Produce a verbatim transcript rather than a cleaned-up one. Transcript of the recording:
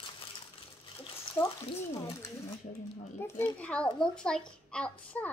It's soft. Ooh, can I show them how it looks This is how it looks like outside.